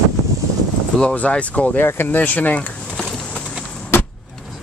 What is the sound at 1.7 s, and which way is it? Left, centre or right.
Speech, left.